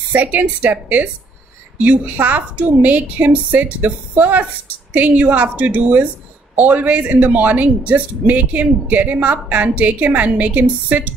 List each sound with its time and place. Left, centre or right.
0.1 s speech: right